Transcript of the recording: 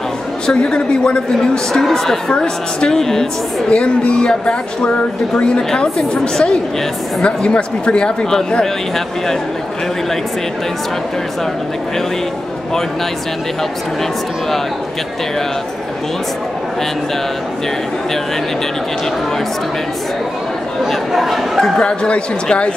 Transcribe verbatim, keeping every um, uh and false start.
So you're going to be one of the new students, the first students in the uh, bachelor degree in accounting from SAIT. Yes. You must be pretty happy about that. I'm really happy. I like really like SAIT. The instructors are like really organized and they help students to uh, get their uh, goals, and uh, they're they're really dedicated towards students. Yeah. Congratulations, guys.